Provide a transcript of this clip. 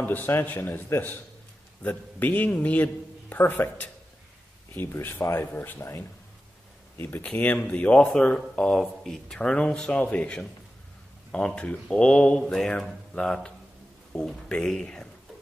Condescension is this, that being made perfect, Hebrews 5 verse 9, he became the author of eternal salvation unto all them that obey him.